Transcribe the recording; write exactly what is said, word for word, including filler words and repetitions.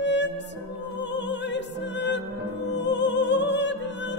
Säuset nur der.